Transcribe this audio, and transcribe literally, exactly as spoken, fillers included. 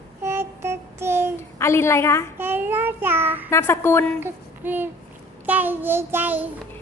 อลินอะไรคะ นามสกุล ใจใจ